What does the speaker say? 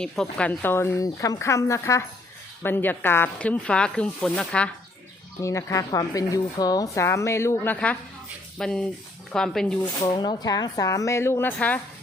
พบกันตอนค่ำๆนะคะ บรรยากาศครึ้มฟ้าครึ้มฝนนะคะ นี่นะคะ ความเป็นอยู่ของสามแม่ลูกนะคะ ความเป็นอยู่ของน้องช้างสามแม่ลูกนะคะ